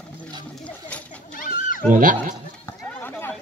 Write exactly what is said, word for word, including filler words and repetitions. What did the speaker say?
Wala.